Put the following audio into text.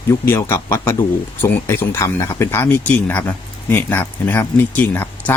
ยุคเดียวกับวัดประดู่ทรงธรรมนะครับ เป็นพระมีกิ่งนะครับนะนี่นะครับเห็นไหมครับนี่กิ่งนะครับสร้าง